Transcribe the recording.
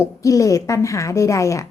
กิเลสตัณหาใดๆอ่ะ